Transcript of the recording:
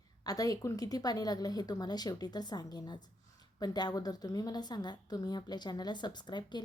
आता एकूण किती पाणी लागलं हे तुम्हाला शेवटी तर सांगेनच, पण त्या अगोदर तुम्ही मला सांगा, तुम्ही आपल्या चॅनलला सबस्क्राईब केलं?